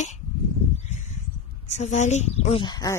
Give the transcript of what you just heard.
Ça va aller. Voilà.